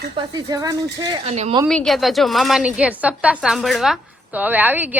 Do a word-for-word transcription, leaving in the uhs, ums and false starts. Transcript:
પછી જવાનું છે અને મમ્મી ગયા તા જો મામાની ઘેર સપ્તાહ સાંભળવા, તો હવે આવી ગયા.